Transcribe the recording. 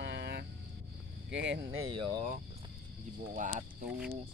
Kene yo njupuk watu.